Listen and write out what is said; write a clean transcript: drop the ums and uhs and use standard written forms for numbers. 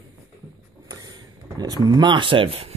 It's massive.